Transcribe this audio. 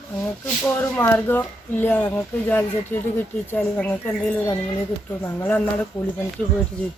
ഞങ്ങൾക്കിപ്പോൾ ഒരു മാർഗം ഇല്ല. ഞങ്ങൾക്ക് ജാതി സർട്ടിഫിക്കറ്റ് കിട്ടിച്ചാൽ ഞങ്ങൾക്ക് എന്തെങ്കിലും ഒരു ആനുകൂല്യം കിട്ടും. ഞങ്ങൾ അന്നാടെ കൂലിപ്പണിക്ക് പോയിട്ട് ജീവിക്കും.